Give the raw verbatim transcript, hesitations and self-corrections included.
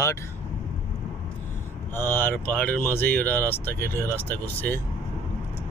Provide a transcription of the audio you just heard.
আর পাহাড়ের মাঝেই ওরা রাস্তা কেটে রাস্তা করছে।